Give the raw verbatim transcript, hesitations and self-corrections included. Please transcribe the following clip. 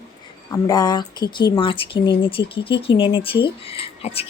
আমরা কী কী মাছ কিনে এনেছি, কী কী কিনে এনেছি আজকে।